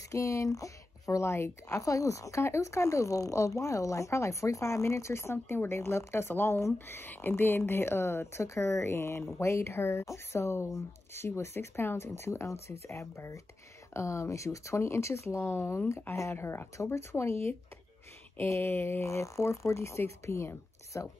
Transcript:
Skin for like, I feel like it was kind of a while, like probably like 45 minutes or something, where they left us alone. And then they took her and weighed her. So she was 6 pounds and 2 ounces at birth. And she was 20 inches long. I had her October 20th at 4:46 p.m. So.